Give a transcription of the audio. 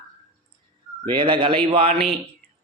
Veda Kalaivani.